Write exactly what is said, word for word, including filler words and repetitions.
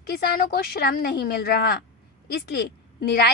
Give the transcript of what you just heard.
किसानों को श्रम नहीं मिल रहा, इसलिए निराई।